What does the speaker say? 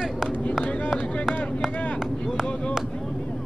रुकेगा रुकेगा रुकेगा। दो दो दो।